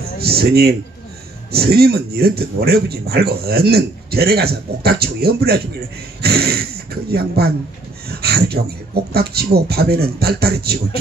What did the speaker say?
스님은 이런 뜻 노래 부르지 말고 얼른 절에 가서 목탁치고 염불하시고 그래. 그 양반 하루 종일 목탁치고 밤에는 딸딸이 치고.